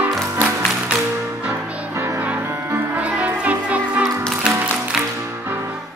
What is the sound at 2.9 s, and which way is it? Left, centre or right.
Music, right.